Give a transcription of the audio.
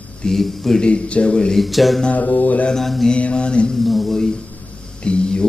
തീപ്പിടിച്ച വെളിച്ചെണ്ണ പോലെ നങ്ങേമ നിന്നുപോയി. തീയോ.